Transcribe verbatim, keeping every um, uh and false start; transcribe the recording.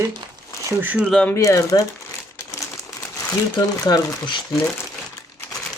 Şimdi şuradan bir yerden yırtalım kargo poşetini.